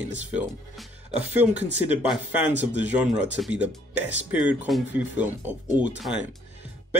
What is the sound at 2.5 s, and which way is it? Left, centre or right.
Speech, right.